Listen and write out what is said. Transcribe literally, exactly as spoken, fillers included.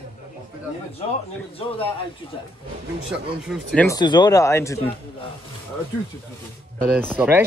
Nimm so, nimm so oder ein Tüte. Jungs, ich hab neunundfünfzig. Nimmst du so oder eintüten? Äh, Tüte, Tüte. Fresh?